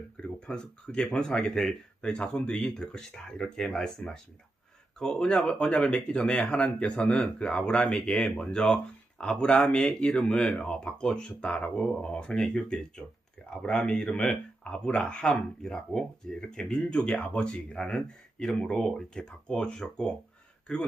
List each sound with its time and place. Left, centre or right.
0.2 s speech: centre